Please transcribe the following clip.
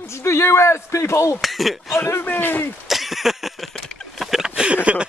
To the US, people! Follow me!